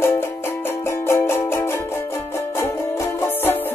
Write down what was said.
(no speech)